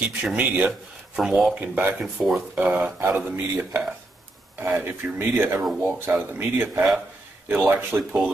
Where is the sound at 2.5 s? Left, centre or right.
Right.